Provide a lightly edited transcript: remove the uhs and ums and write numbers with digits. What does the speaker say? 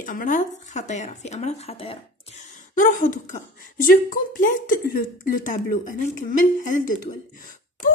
أمراض خطيرة، في أمراض خطيرة. نروحو دوكا je complète le tableau، أنا نكمل هذا الجدول.